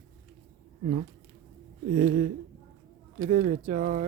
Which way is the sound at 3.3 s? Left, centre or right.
Right.